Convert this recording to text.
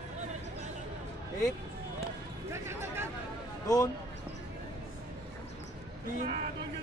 1, 2, 3.